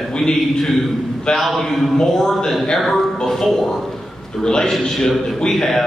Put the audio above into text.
We need to value more than ever before the relationship that we have.